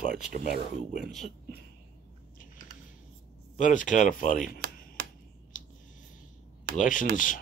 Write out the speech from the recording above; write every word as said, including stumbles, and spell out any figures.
Fights, no matter who wins it. But it's kind of funny. Elections.